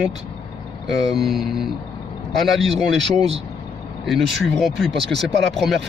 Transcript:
Analyseront les choses et ne suivront plus, parce que c'est pas la première.